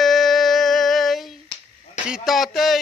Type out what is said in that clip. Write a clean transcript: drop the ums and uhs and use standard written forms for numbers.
চিতাতে।